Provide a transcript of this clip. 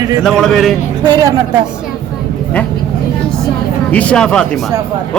എന്താ മോളെ പേര്? പേര് പറഞ്ഞ. ഇഷ ഫാത്തിമ.